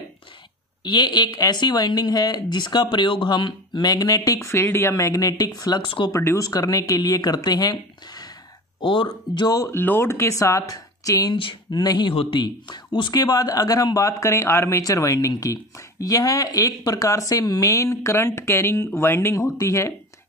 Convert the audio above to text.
ये एक ऐसी वाइंडिंग है जिसका प्रयोग हम मैग्नेटिक फील्ड या मैग्नेटिक फ्लक्स को प्रोड्यूस करने के लिए करते हैं और जो लोड के साथ चेंज नहीं होती। उसके बाद अगर हम बात करें आर्मेचर वाइंडिंग की, यह एक प्रकार से main current carrying winding होती है।